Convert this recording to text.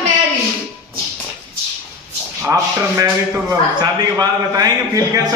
After marriage तो शादी के बाद बताएंगे फिर कैसा।